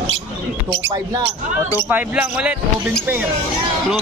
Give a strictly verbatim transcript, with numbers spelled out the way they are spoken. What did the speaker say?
two five lang. O, two five lang ulit. Proven pair.